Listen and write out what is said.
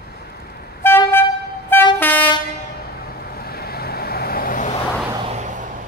(no speech)